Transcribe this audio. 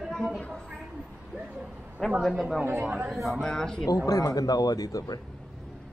Ay, maganda ba ang uwa? Mamaya shit. Oh, pre, maganda uwa dito, pre.